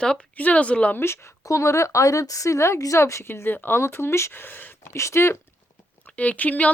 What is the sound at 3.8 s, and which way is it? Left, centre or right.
Speech, left.